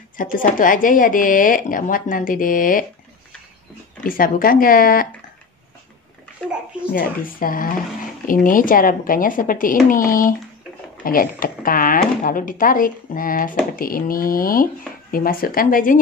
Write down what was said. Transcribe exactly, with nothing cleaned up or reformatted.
Satu-satu aja ya, Dek. Nggak muat nanti, Dek. Bisa buka nggak? Nggak bisa. Nggak bisa. Ini cara bukanya seperti ini. Agak ditekan, lalu ditarik. Nah, seperti ini. Dimasukkan bajunya.